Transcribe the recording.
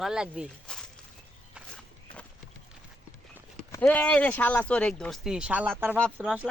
লাগবি। এই রে শালা চোরেক ধরছি, শালা তার বাপ রস।